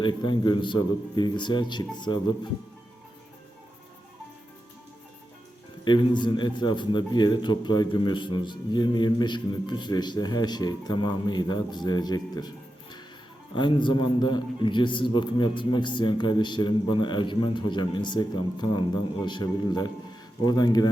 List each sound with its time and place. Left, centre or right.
0.0 s a man's voice: centre
5.8 s a man's voice: centre